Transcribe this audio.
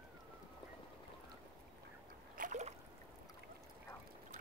(no speech)